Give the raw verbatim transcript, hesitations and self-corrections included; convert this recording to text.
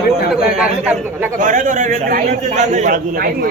थोड्या थोड्या वेळ देऊन चाललंय.